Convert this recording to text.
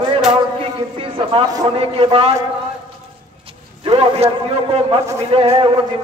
Round की गिनती समाप्त होने के बाद जो अभ्यर्थियों को मत मिले हैं वो।